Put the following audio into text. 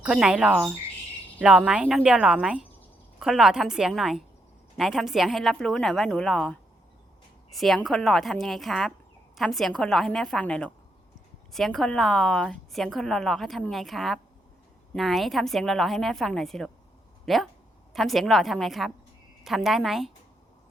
คนไหนหล่อ หล่อไหมน้องเดียวหล่อไหม คนหล่อทำเสียงหน่อย ไหนทำเสียงให้รับรู้หน่อยว่าหนูหล่อ เสียงคนหล่อทำยังไงครับทำเสียงคนหล่อให้แม่ฟังหน่อยลูก เสียงคนหล่อ เสียงคนหล่อๆเขาทำไงครับ ไหนทำเสียงหล่อๆให้แม่ฟังหน่อยสิลูก เร็วทำเสียงหล่อทำไงครับทำได้ไหม